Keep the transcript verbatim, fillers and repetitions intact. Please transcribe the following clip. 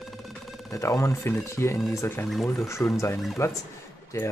Der Daumen findet hier in dieser kleinen Mulde schön seinen Platz. Der